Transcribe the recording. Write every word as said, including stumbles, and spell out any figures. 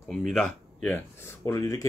봅니다. 예, 오늘 이렇게.